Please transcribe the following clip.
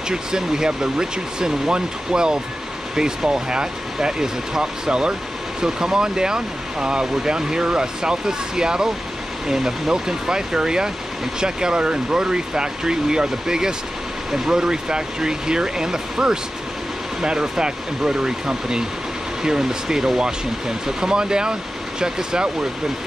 Richardson, we have the Richardson 112 baseball hat. That is a top seller. So come on down. We're down here south of Seattle in the Milton Fife area, and check out our embroidery factory. We are the biggest embroidery factory here and the first, matter of fact, embroidery company here in the state of Washington. So come on down, check us out. We've been